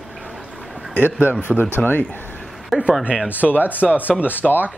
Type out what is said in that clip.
It then for the tonight. All right, farmhands, so that's some of the stock.